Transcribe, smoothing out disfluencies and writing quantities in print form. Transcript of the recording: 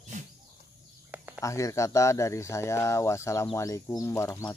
Akhir kata dari saya, wassalamualaikum warahmatullahi.